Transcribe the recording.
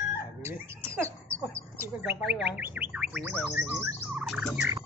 Nah, kuwi. Wah, iki wis payu, Kang. Iki kaya ngono iki.